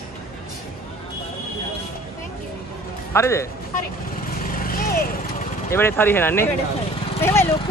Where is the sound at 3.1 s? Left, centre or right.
Centre.